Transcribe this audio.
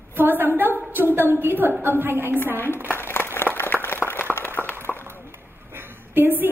Phó Giám đốc Trung tâm Kỹ thuật Âm thanh Ánh sáng. Tiến sĩ.